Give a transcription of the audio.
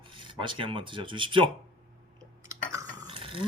맛있게 한번 드셔주십시오.